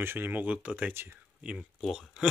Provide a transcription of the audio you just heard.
Еще не могут отойти. Им плохо.